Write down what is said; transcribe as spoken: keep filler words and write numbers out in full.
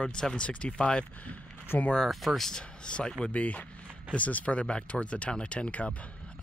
Road seven sixty-five from where our first site would be. This is further back towards the town of Tincup.